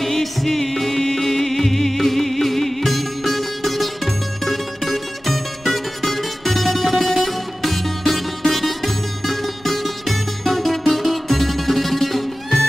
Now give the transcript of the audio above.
Μισείς.